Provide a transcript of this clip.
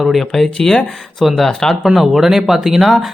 அவருடைய பயிற்சியை. ஸோ அந்த ஸ்டார்ட் பண்ண உடனே பார்த்தீங்கன்னா